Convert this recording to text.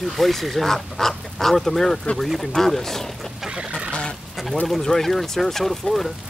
Two places in North America where you can do this. And one of them is right here in Sarasota, Florida.